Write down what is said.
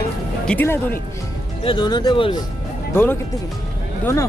कितीला आहे दोन्ही? दोनों ते बोल. दोनों किती? दोनों.